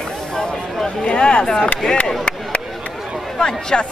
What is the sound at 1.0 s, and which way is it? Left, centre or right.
Speech, left.